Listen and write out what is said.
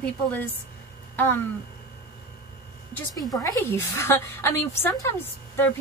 People is just be brave. I mean, sometimes there are